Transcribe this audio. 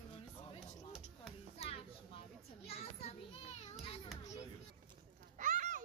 Oni su već ručkali. Da. Ja sam.